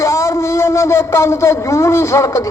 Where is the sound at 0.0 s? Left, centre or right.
Left.